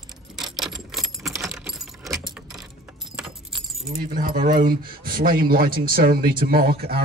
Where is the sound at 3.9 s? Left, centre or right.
Right.